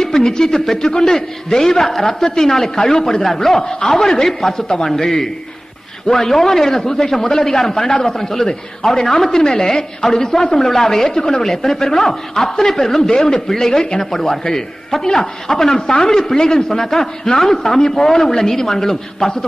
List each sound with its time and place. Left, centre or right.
0.0 s a woman's voice: left
4.3 s a woman's voice: centre
4.6 s speech: left
4.8 s a woman's voice: centre